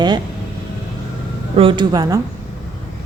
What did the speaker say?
Row 2ပါနော်။